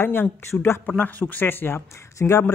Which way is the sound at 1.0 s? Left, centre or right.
Left.